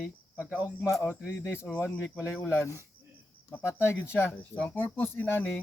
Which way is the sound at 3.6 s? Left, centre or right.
Left.